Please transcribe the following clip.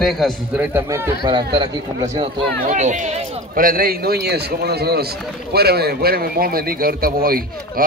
Texas directamente para estar aquí complaciendo a todo el mundo. Para Drey Núñez, como nosotros. Fuérame, moment, ahorita voy.